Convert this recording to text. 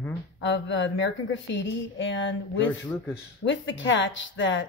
of American Graffiti, and George Lucas. With the catch that